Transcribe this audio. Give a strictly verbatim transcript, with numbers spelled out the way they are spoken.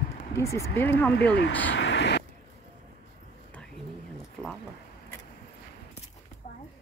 This is Bellingham Village. Tiny yellow flower.